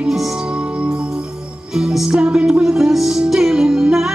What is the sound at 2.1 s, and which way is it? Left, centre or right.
Music, centre.